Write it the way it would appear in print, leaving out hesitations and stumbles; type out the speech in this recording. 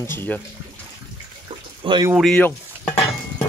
级啊，废物利用。